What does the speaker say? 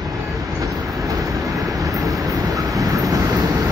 (no speech)